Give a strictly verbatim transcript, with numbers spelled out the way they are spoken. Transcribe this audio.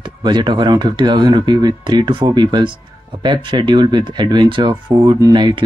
Budget of around fifty thousand rupees with three to four peoples, a packed schedule with adventure, food, nightlife.